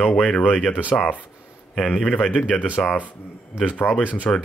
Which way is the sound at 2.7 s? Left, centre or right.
Left.